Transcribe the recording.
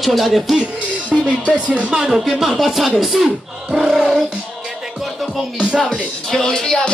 La de Fir. Dime, imbécil hermano, ¿qué más vas a decir? Que te corto con mi sable, que hoy día.